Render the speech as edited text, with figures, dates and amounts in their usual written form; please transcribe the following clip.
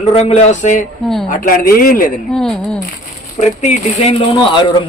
రెండు రంగులే వస్తాయి, అట్లాంటిది ఏం లేదండి. ప్రతి డిజైన్ లోనూ ఆరు రంగులు.